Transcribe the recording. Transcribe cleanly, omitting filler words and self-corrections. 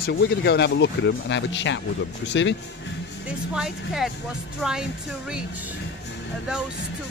So we're going to go and have a look at them and have a chat with them. Chrysivi? This white cat was trying to reach those two